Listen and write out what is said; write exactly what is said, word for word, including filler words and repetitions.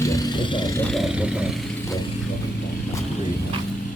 ทดสอบทดสอบทดสอบทดสอบสองสามสี่ห้า